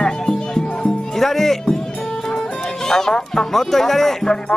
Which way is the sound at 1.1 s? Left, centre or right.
Centre.